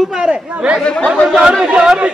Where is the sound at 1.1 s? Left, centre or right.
Centre.